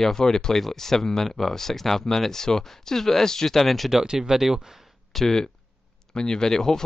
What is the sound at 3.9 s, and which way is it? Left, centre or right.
Speech, centre.